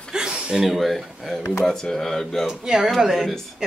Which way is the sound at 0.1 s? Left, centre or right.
Centre.